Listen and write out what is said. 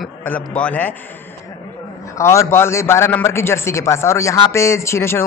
मतलब बॉल है और बॉल गई 12 नंबर की जर्सी के पास। और यहाँ पे छीने।